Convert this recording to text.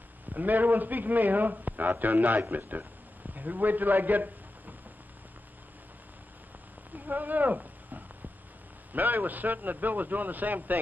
And Mary won't speak to me, huh? Not tonight, mister. Wait till I get... No. Mary was certain that Bill was doing the same thing.